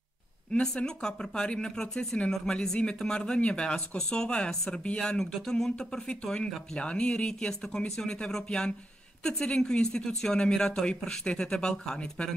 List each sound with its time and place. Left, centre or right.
0.5 s speech: centre